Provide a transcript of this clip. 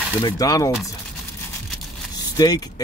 The McDonald's steak.